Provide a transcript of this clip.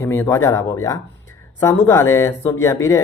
ခင်မင်သွားကြတာပေါ့ဗျာ။စာမှုကလည်းစွန်ပြန်ပေးတဲ့